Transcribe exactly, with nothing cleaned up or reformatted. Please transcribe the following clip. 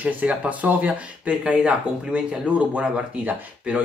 C S K A Sofia, per carità, complimenti a loro, buona partita, però.